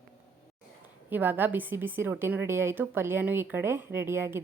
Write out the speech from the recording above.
ಇವಾಗ ಬಿಸಿ ಬಿಸಿ ರೊಟ್ಟಿನೂ ರೆಡಿ ಆಯಿತು, ಪಲ್ಯನೂ ಈ ಕಡೆ ರೆಡಿಯಾಗಿದೆ.